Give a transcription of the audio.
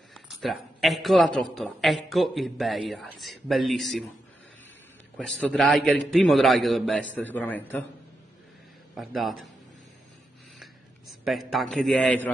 3. Ecco la trottola, ecco il Bay, ragazzi, bellissimo. Questo Driger, il primo Driger dovrebbe essere sicuramente. Guardate. Aspetta, anche dietro.